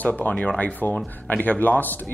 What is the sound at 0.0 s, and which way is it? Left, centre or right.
Speech, left.